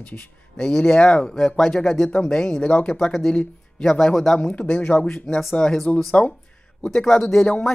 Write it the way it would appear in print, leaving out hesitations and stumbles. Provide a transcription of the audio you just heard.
Né? E ele é Quad HD também, legal que a placa dele já vai rodar muito bem os jogos nessa resolução. O teclado dele é um